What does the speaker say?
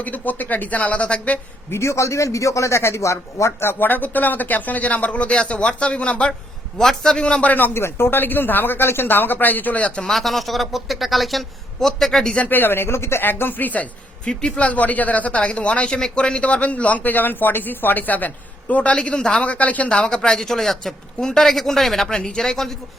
কিন্তু প্রত্যেকটা ডিজাইন আলাদা থাকবে। ভিডিও কল দিবেন, ভিডিও কলে দেখাই দিব। আর অর্ডার করতে হলে আমাদের ক্যাপশনে যে নাম্বারগুলো দেওয়া আছে, WhatsApp imo number, WhatsApp imo নাম্বারে নক দিবেন। টোটালি কিন্তু ধামাকা কালেকশন, ধামাকা প্রাইজে চলে যাচ্ছে। মাথা নষ্ট করা প্রত্যেকটা কালেকশন, প্রত্যেকটা ডিজাইন পেয়ে যাবেন। এগুলো কিন্তু একদম free size, 50+ body যাদের আছে তারা কিন্তু অনায়াসে মেক করে নিতে পারবেন। লং পেয়ে যাবেন 46, 47। টোটালি কিন্তু ধামাকা কালেকশন, ধামাকা প্রাইজে চলে যাচ্ছে। কোনটা রেখে কোনটা নেবেন আপনারা নিজেরাই।